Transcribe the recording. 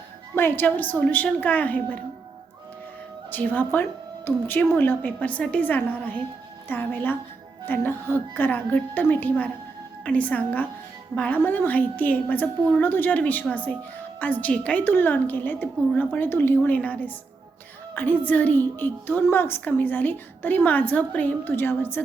मग याच्यावर सोल्युशन काय आहे बरं? जेव्हा पण तुमची मुलं पेपरसाठी जाणार आहेत, त्यावेळेला त्यांना हग करा, घट्ट मिठी मारा आणि सांगा, बाळा, मला माहिती आहे, माझा पूर्ण तुझ्यावर विश्वास आहे. आज जे काही तू लर्न केलं आहे ते पूर्णपणे तू लिहून येणार आहेस आणि जरी एक दोन मार्क्स कमी झाली तरी माझं प्रेम तुझ्यावरचं.